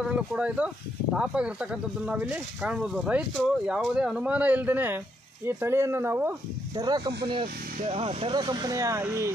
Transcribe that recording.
ಕೂಡ ಇದು ಟಾಪಾಗಿರ್ತಕ್ಕಂಥದ್ದನ್ನು ನಾವಿಲ್ಲಿ ಕಾಣ್ಬೋದು. ರೈತರು ಯಾವುದೇ ಅನುಮಾನ ಇಲ್ಲದೇ ಈ ತಳಿಯನ್ನು ನಾವು ಟೆರ್ರಾ ಕಂಪನಿಯ ಈ.